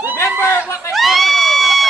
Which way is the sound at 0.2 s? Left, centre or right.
Left.